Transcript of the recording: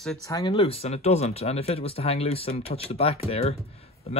It's hanging loose, and it doesn't. And if it was to hang loose and touch the back there, the